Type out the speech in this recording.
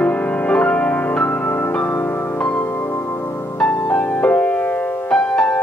(no speech)